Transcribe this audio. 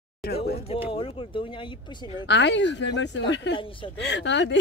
뭐 얼굴도 그냥 이쁘시네. 아유, 별 말씀을. 다니셔도. 아, 네.